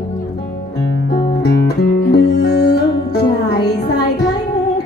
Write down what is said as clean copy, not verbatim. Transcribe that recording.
Đường trải dài thanh.